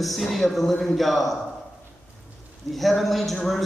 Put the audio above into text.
The city of the living God, the heavenly Jerusalem.